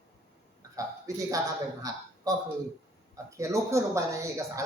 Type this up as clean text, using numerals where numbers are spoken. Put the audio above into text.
นะครับ วิธีการทำแบบฝึกหัดก็คือเขียนรูปคลื่นลงไปในเอกสาร